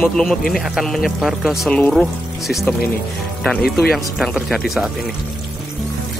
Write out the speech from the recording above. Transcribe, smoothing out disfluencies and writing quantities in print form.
Lumut-lumut ini akan menyebar ke seluruh sistem ini, dan itu yang sedang terjadi saat ini.